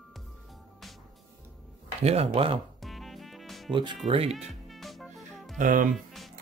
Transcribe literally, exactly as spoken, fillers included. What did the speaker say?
Yeah, wow. Looks great. Um,